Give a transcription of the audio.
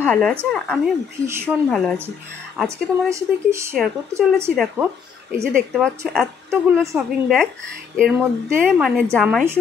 ভালো আছো আর আমিও ভীষণ ভালো আছি। আজকে তোমাদের সাথে কি শেয়ার করতে চলেছি দেখো, এই যে দেখতে পাচ্ছ এতগুলো শপিং ব্যাগ, এর মধ্যে মানে জামাই।